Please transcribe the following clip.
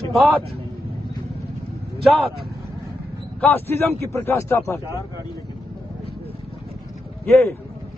बात जात कास्टिज्म की प्रकाष्ठा पर ये।